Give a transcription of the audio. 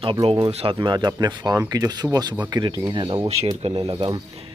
आप लोगों के साथ मैं आज अपने फार्म की जो सुबह सुबह की रूटीन है ना वो शेयर करने लगा हूँ।